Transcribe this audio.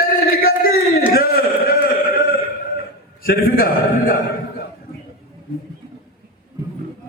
ഷെരീഫിക്ക.